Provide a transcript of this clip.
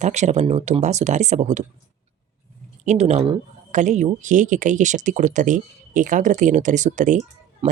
ಹಸ್ತಾಕ್ಷರವನ್ನು ತುಂಬ ಸುಧಾರಿಸಬಹುದು. ಇಂದು ನಾವು ಕಲೆಯು ಹೇಗೆ ಕೈಗೆ ಶಕ್ತಿ ಕೊಡುತ್ತದೆ, ಏಕಾಗ್ರತೆಯನ್ನು ತರಿಸುತ್ತದೆ.